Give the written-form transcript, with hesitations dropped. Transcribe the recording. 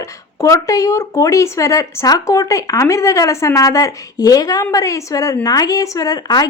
Kottaiyur Kodeeswarar, Sakkottai Amirthakalasanathaar, Ekambareswarar, Nageswarar.